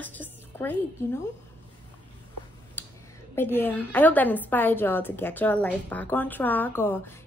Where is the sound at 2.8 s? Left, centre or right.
Centre.